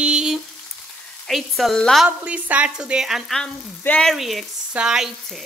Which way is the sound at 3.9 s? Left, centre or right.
Left.